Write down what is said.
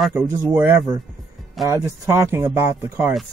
Or just wherever. Just talking about the car.